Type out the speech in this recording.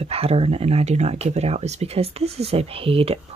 The pattern and I do not give it out is because this is a paid